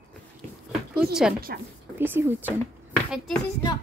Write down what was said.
Huchan. Pisi huchan. But this is not.